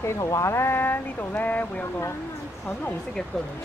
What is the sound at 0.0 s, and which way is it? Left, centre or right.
Speech, left.